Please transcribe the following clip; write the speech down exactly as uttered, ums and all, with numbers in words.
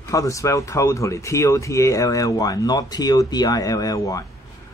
How to spell totally? T O T A L L Y, not T O D I L L Y.